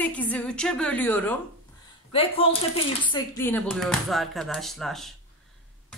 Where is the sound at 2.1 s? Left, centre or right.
Centre.